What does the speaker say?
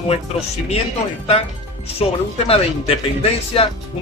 Nuestros cimientos están sobre un tema de independencia.